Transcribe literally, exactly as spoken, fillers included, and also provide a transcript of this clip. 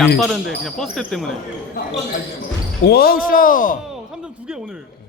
안 빠른데 그냥 first step 때문에. Wow, 샷. 삼 점 두 개 오늘.